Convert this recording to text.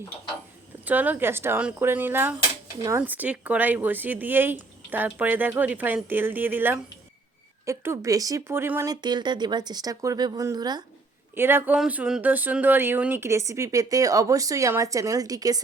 তো চলো গ্যাসটা অন করে নিলাম। ননস্টিক কড়াই বসিয়ে দিয়েই তারপরে দেখো রিফাইন তেল দিয়ে দিলাম। একটু বেশি পরিমাণে তেলটা দেওয়ার চেষ্টা করবে বন্ধুরা। এরকম সুন্দর সুন্দর ইউনিক রেসিপি পেতে অবশ্যই আমার চ্যানেলটিকে।